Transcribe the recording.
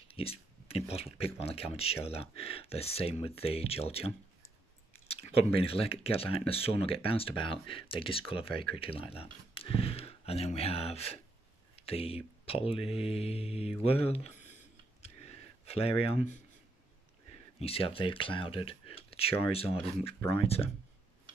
It's impossible to pick up on the camera to show that. The same with the Jolteon. Problem being, if I get that in the sun or get bounced about, they discolour very quickly like that. And then we have the Poliwhirl, Flareon. You see how they've clouded. The Charizard is much brighter.